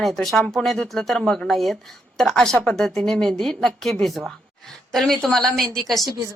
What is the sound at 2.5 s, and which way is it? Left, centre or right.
Speech, centre.